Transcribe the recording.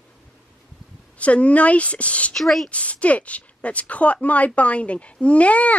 It's a nice straight stitch that's caught my binding. Now